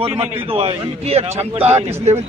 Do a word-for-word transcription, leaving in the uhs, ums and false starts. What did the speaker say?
मट्टी तो आएगी। उनकी एक क्षमता किस लेवल।